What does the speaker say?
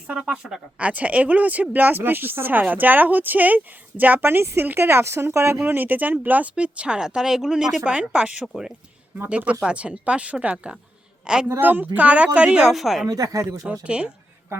ছাড়া 500 টাকা। আচ্ছা, এগুলো হচ্ছে ব্লাউজ পিস ছাড়া। যারা হচ্ছে জাপানি সিল্কের আফসন করাগুলো নিতে চান ব্লাউজ পিস ছাড়া, তারা এগুলো নিতে পারেন 500 করে। দেখতে পাচ্ছেন 500 টাকা, একদম কারাকারি অফার। আমি দেখাই দেবো, সমস্যা নেই। কারণ।